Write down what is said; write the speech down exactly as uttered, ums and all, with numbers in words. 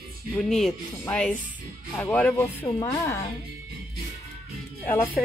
Bonito, mas agora eu vou filmar ela.